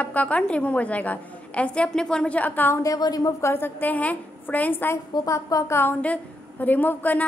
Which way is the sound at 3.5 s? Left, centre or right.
Left.